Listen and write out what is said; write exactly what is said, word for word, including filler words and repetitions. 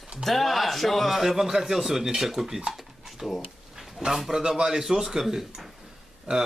Да, но... Стефан хотел сегодня себе купить. Что? Там продавались Оскары.